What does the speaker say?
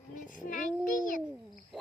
មានស្នែងទៀត។